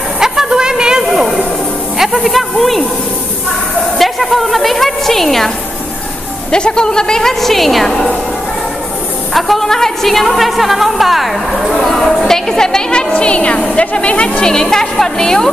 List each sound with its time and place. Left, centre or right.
0.2 s a sound: centre
1.1 s a sound: centre
2.2 s a woman's voice: centre
4.0 s a woman's voice: centre
6.5 s a woman's voice: centre
9.3 s a woman's voice: centre; by 14.4 s left
14.4 s a woman's voice: centre